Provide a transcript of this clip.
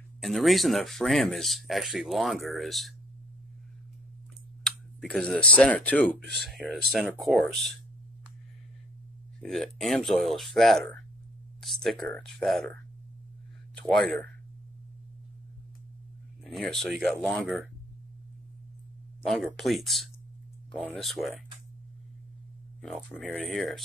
And the reason the Fram is actually longer is because of the center tubes here, the center cores. The Amsoil is fatter, it's thicker, it's fatter, it's wider. And here, so you got longer pleats going this way, you know, from here to here.